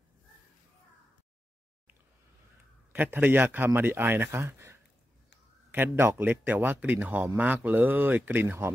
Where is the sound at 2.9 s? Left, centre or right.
Right.